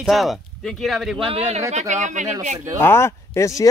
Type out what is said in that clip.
Estaba. Tienen que ir averiguando ya el reto que van a poner los perdedores. Ah, es cierto.